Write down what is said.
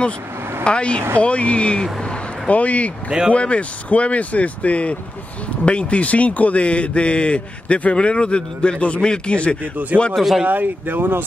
Hay hoy jueves 25 de febrero del 2015. ¿Cuántos hay? De unos